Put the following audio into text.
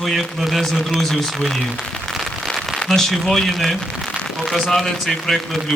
Своє кладе за друзів своїх. Наші воїни показали цей приклад.